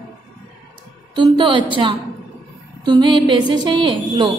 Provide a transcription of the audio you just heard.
तुम तो अच्छा, तुम्हें पैसे चाहिए, लो.